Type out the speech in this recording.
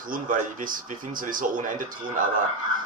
Truhen, weil wir finden sowieso ohne Ende Truhen, aber.